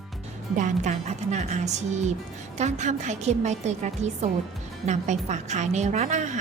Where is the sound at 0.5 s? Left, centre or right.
Right.